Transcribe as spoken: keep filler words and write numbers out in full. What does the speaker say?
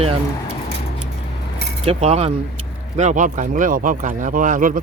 เก็บของกันแล้วพร้อมกันมันเลยออกพร้อมกันนะเพราะว่ารถมัน